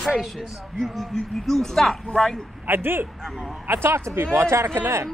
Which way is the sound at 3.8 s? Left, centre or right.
Right.